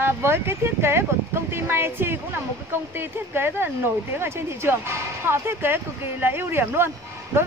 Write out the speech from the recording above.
Với cái thiết kế của công ty Maiechi cũng là một cái công ty thiết kế rất là nổi tiếng ở trên thị trường. Họ thiết kế cực kỳ là ưu điểm luôn. Đối